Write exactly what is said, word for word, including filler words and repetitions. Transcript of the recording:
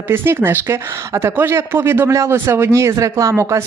Пісні, книжки, а також, як повідомлялося в одній з рекламок.